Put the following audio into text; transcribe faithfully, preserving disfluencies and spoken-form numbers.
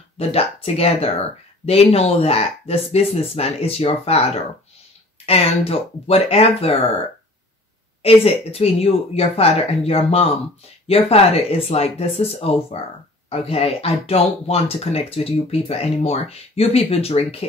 the dot together. They know that this businessman is your father. And whatever is it between you, your father and your mom, your father is like, "This is over. Okay, I don't want to connect with you people anymore. You people drink.